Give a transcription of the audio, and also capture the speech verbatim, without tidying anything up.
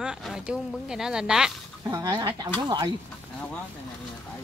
Đó, rồi chú bứng cây đó lên đó. Hãy chào xuống rồi. Không có, cái này tại.